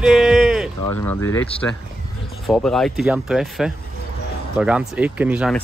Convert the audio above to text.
Da sind wir die letzten Vorbereitungen am Treffen. Da ganz Ecken ist eigentlich.